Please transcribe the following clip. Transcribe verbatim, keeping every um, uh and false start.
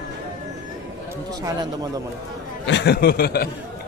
Itu sana, teman-teman.